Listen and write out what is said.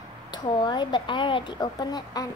toy, but I already opened it and